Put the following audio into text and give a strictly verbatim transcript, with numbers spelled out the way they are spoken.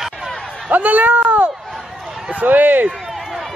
¡Anda, Leo! Eso es.